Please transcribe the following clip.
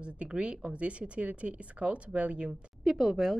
The degree of this utility is called value. People value.